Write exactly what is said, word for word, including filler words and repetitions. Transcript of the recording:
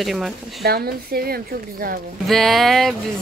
Arkadaşlar. Ben bunu seviyorum. Çok güzel bu. Ve biz